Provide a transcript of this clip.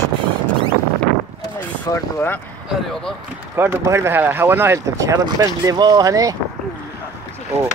Ev jî kardo ha. Erê wala. Kardo bu her hewa nahêltim çi herim bes lêva henê. O.